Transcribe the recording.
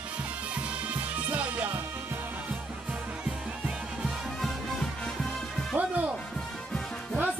Saya. Bueno, gracias.